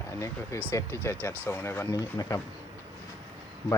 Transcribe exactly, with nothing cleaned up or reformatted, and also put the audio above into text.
อันนี้ก็คือเซตที่จะจัดส่งในวันนี้นะครับ